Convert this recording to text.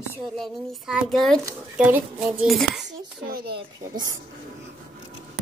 Şöyle Nisa görükmediği için şöyle yapıyoruz.